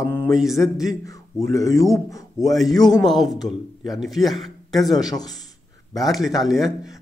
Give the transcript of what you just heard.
المميزات دي والعيوب وايهما أفضل. يعني في كذا شخص بعت لي تعليقات.